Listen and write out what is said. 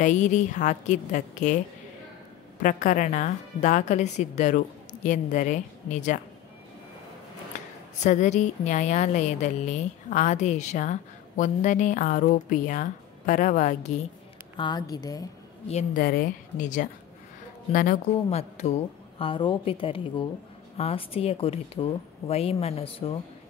Dairy ಹಾಕಿದ್ದಕ್ಕೆ ಪ್ರಕರಣ ದಾಖಲಿಸಿದ್ದರು ಎಂದರೆ ನಿಜ. ಸದರಿ ನ್ಯಾಯಾಲಯದಲ್ಲಿ ಆದೇಶ ಒಂದನೇ ಆರೋಪಿಯ ಪರವಾಗಿ ಆಗಿದೆ ಎಂದರೆ ನಿಜ. ನನಗೂ ಮತ್ತು ಆರೋಪಿತರಿಗೂ ಆಸ್ತಿಯ ಕುರಿತು ವೈಮನಸ್ಸು.